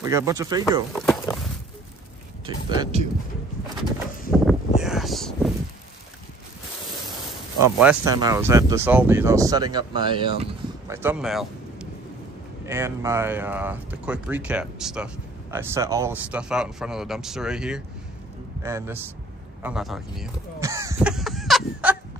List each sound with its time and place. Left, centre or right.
0.0 s speech: centre
0.9 s walk: centre
2.4 s speech: centre
4.3 s a sound: centre
7.7 s speech: centre
20.6 s a sound: centre